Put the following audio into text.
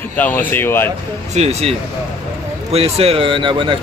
Estamos igual. Sí. Puede ser una buena.